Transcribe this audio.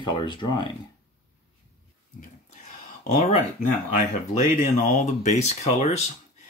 Colors drying. Okay. All right, now I have laid in all the base colors.